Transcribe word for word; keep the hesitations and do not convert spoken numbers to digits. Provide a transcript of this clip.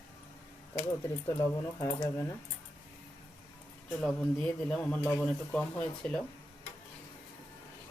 তবে অতিরিক্ত লবণও খাওয়া যাবে না। একটু লবণ দিয়ে দিলাম, আমার লবণ একটু কম হয়েছিল।